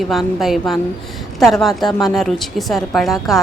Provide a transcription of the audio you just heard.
One by one. తర్వాత మన రుచికి సరిపడా.